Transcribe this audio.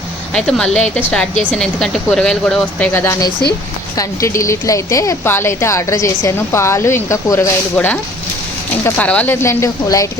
అయితే మళ్ళీ అయితే స్టార్ట్ చేశాను, ఎందుకంటే కూరగాయలు కూడా వస్తాయి కదా అనేసి. కంట్రీ డిలీట్లో అయితే పాలు అయితే ఆర్డర్ చేశాను, పాలు ఇంకా కూరగాయలు కూడా. ఇంకా పర్వాలేదులేండి, లైట్గా.